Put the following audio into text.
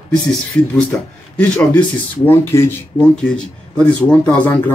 This is feed booster. Each of this is 1 kg, 1 kg. That is 1,000 grams.